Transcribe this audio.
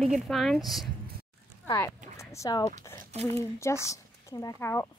Pretty good finds. Alright, so we just came back out.